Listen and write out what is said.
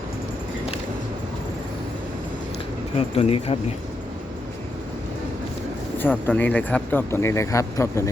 ชอบตัวนี้ครับเนี่ย ชอบตัวนี้เลยครับ ชอบตัวนี้เลยครับ ชอบตัวนี้